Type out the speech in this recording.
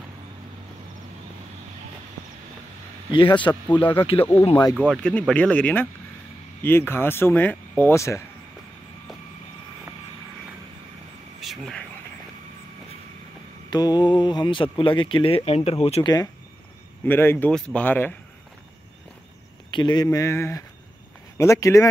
ये है सतपुला का किला। ओ my God, कितनी बढ़िया लग रही है ना। ये घासों में ओस है। तो हम सतपुला के किले एंटर हो चुके हैं। मेरा एक दोस्त बाहर है किले में, मतलब किले में।